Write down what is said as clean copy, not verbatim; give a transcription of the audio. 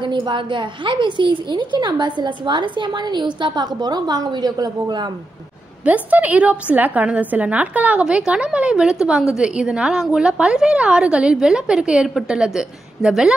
நீ வாழ்க. Hi basis, இன்னைக்கு நம்ம சில சுவாரஸ்யமான நியூஸ் தான் பார்க்க போறோம். வாங்க வீடியோக்குள்ள போகலாம். வெஸ்டர்ன் யூரோப்ஸ்ல கடந்த சில நாட்களாகவே கனமழை வெளுத்து வாங்குது. இதனால் அங்குள்ள பல்வேறு ஆறுகளில் வெள்ளப்பெருக்கு ஏற்பட்டுள்ளது. இந்த வெள்ள